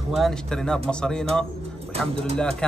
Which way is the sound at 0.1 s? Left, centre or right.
Centre.